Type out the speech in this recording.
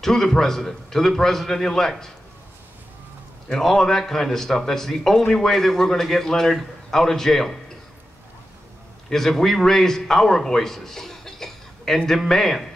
To the president, to the president-elect, and all of that kind of stuff. That's the only way that we're going to get Leonard out of jail, is if we raise our voices and demand.